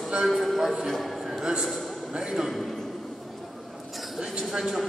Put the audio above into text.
Het leuk vindt, mag je gerust meedoen. Het liedje vind je op